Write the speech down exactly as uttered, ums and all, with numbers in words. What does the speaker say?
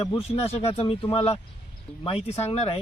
या बुरशीनाशकाचं मी तुम्हाला माहिती सांगणार आहे.